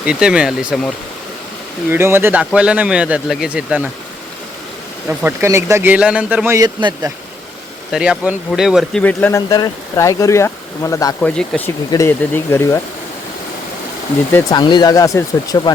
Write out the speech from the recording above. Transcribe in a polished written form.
इथे मिळाली समोर. व्हिडिओमध्ये दाखवायला नाही मिळत आहेत लगेच येताना, तर फटकन एकदा गेल्यानंतर मग येत नाहीत त्या. तरी आपण पुढे वरती भेटल्यानंतर ट्राय करूया, तुम्हाला दाखवायची कशी खेकडे येते ती गरीवर, जिथे चांगली जागा असेल, स्वच्छ पाणी.